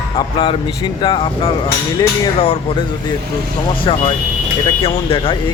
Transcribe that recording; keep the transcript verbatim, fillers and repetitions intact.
আপনার মেশিনটা আপনার মিলে নিয়ে যাওয়ার পরে যদি একটু সমস্যা হয়, এটা কেমন দেখায়। এই।